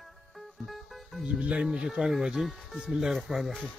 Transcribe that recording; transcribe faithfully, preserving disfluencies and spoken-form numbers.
اعوذ باللہ من الشیطان الرجیم، بسم اللہ الرحمن الرحیم۔